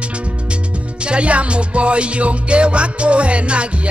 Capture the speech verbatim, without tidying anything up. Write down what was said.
Caria mũboi ũngĩ wa kũhenagia.